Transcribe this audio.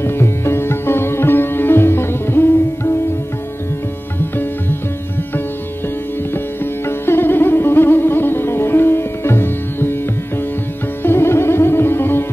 (no speech)